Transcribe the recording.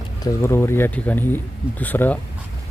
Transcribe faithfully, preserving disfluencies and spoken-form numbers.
त्याचबरोबर या ठिकाणी दुसरा.